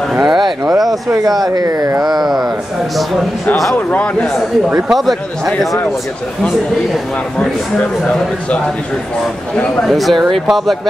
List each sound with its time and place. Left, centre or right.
0.1 s a sound: centre
0.8 s speech: right
2.0 s speech: centre
3.9 s a man's voice: centre
4.8 s speech: centre
9.8 s speech: centre